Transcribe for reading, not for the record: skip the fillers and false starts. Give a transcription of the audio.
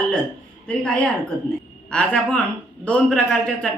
खाल्लं तरी काही हरकत नाही. आज आपण दोन प्रकारच्या.